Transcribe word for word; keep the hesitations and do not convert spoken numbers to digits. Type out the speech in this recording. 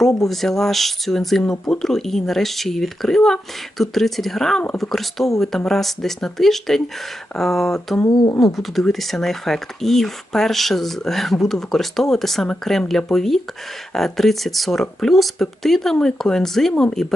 Пробу взяла ж цю ензимну пудру і нарешті її відкрила. Тут тридцять грам, використовую там раз десь на тиждень, тому, ну, буду дивитися на ефект. І вперше буду використовувати саме крем для повік тридцять сорок плюс з пептидами, коензимом і